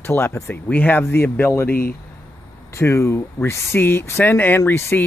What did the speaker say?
Telepathy. We have the ability to send and receive.